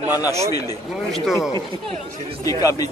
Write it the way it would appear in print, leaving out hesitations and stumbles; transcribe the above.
Манашвили. Ну и что? Дикаби.